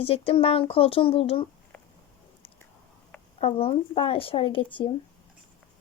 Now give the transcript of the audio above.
Diyecektim. Ben koltuğumu buldum. Alın. Ben şöyle geçeyim.